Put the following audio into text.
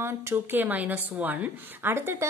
2k minus 1. അടുത്ത.